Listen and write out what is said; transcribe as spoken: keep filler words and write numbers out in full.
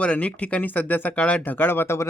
अनेक ठिकाणी सध्याच्या काळात ढगाळ वातावरण.